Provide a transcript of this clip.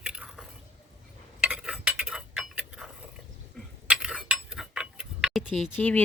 วิถีชีวิต